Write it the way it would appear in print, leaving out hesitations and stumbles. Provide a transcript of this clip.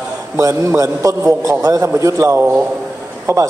เหมือนต้นวงของคณะธรรมยุทธ์เรา พระบาท